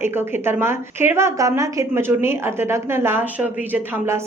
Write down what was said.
એક ખેતરમાં ખેડવા ગામના ખેતમજૂરની અર્ધનગ્ન લાશ વીજ થાંભલા.